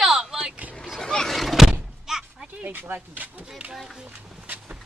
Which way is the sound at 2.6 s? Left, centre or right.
Right.